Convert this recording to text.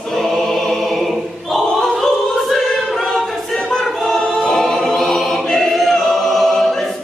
Он узы мрака все порвал.